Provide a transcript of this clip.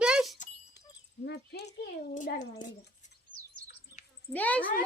બેસ. ના, ફિરકી ઉડાડવા લઈ. બેસ.